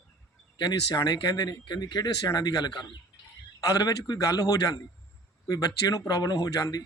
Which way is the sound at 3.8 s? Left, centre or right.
Left.